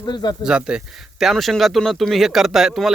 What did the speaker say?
जाते. त्या अनुषंगातून तुम्ही हे करताय, तुम्हाला.